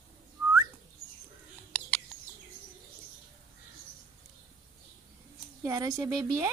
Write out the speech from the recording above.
याराच्या baby आहे.